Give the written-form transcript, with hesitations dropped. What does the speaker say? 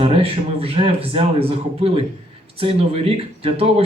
Що ми вже взяли і захопили в цей новий рік для того,